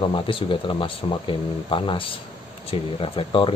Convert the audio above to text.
Otomatis juga termasuk semakin panas si reflektor.